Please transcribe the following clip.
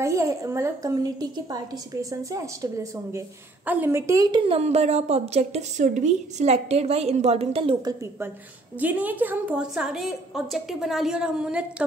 ही मतलब कम्युनिटी के पार्टिसिपेशन से एस्टेब्लिश होंगे। A limited number of objective should be selected by involving the local people. ये नहीं है कि हम बहुत सारे ऑब्जेक्टिव बना लिए और हम उन्हें।